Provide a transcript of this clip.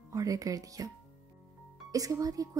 Order कर दिया। इसके बाद ये।